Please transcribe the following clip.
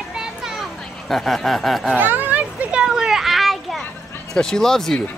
She only wants to go where I go. It's because she loves you.